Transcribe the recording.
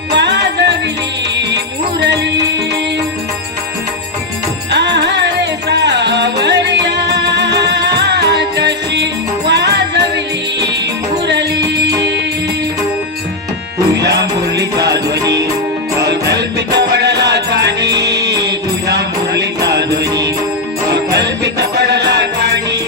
वाजविली मुरली. आहारे सावरिया, कशी वाजविली मुरली. तुझ्या मुरलीचा ध्वनी अकल्पित पडला कानी, तुझ्या मुरलीचा ध्वनी अकल्पित पडला कानी.